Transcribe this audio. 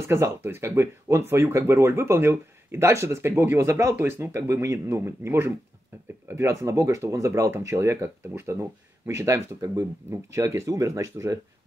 Сказал, то есть как бы он свою как бы роль выполнил, и дальше, так сказать, Бог его забрал, то есть, ну, как бы мы не можем обижаться на Бога, что он забрал там человека, потому что, ну, мы считаем, что как бы, ну, человек, если умер, значит, уже.